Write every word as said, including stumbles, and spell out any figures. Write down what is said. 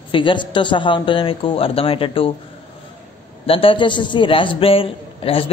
ఫిగర్స్తో సహా ఉంటుంది మీకు అర్థమయ్యేటట్టు. దాని తర్వాత వచ్చేసి రాస్బెర్రీ రాస్బెర్రీ.